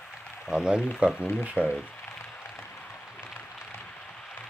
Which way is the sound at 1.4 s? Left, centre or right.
Right.